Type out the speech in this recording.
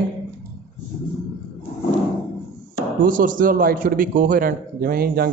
Two sources of light should be coherent. جیویں ہی جاں۔